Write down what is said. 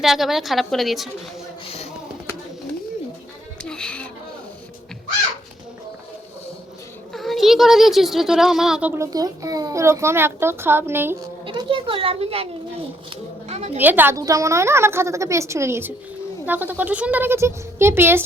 এটা একেবারে খারাপ করে দিয়েছে। কি করে দিয়েছিস রে তোরা আমার আঁকাগুলোকে? এরকম একটা খাপ নেই। এটা কে করলো আমি জানি নি। এ দাদুটা মনে হয় না আমার খাতা থেকে পেস্ট ছিঁড়ে নিয়েছে। দেখো তো কত সুন্দর রেখেছি, কে পেস্ট।